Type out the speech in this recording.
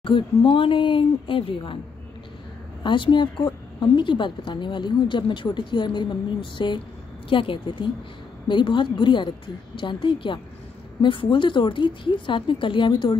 Good morning everyone. आज मैं आपको मम्मी की बात बताने वाली हूँ। जब मैं छोटी थी और मेरी मम्मी मुझसे क्या कहती थी, मेरी बहुत बुरी आदत थी, जानते हैं क्या? मैं फूल तो तोड़ती थी, साथ में कलियाँ भी तोड़।